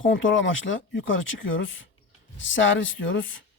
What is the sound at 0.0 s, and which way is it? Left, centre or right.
Speech, left.